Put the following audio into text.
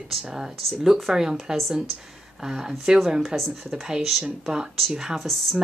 Does it look very unpleasant and feel very unpleasant for the patient, but to have a smell?